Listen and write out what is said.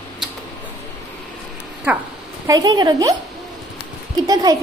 खाओ, खाई खाई करोगे? कितना खाई?